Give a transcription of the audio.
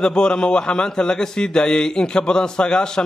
Boorama waxaa maanta laga sii daayey in ka badan 90.